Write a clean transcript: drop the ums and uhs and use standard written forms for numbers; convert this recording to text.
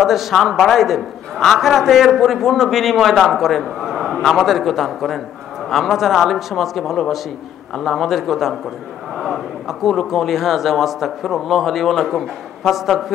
তাদের শান বাড়াই দেন, আখিরাতে এর পরিপূর্ণ বিনিময় দান করেন, আমাদেরকেও দান করেন। আমরা যারা আলিম সমাজকে ভালোবাসি, আল্লাহ আমাদেরকেও দান করেন। আকুলু কাউলি হাযা ওয়া আস্তাগফিরুল্লাহ লি ওয়া লাকুম।